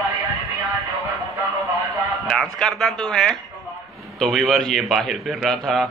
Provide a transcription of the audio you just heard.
Dance करता तू है। तो व्यूअर्स ये बाहर फिर रहा था।